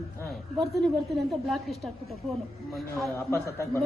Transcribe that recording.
ಬರ್ತೀನಿ ಬರ್ತೀನಿ ಅಂತ ಬ್ಲಾಕ್ ಲಿಸ್ಟ್ ಹಾಕ್ಬಿಟ್ಟ ಫೋನು. ಮೊನ್ನೆ ಅಪ್ಪ ಸತ್ತಾಗ.